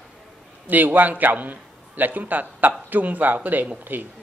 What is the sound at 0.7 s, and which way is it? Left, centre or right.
A man's voice, right.